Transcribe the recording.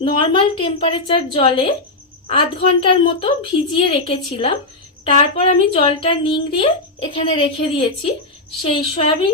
Normal temperature জলে আধ ঘন্টার মতো ভিজিয়ে রেখেছিলাম। তারপর আমি জলটা নিংড়িয়ে এখানে রেখে দিয়েছি। সেই সয়াবিন।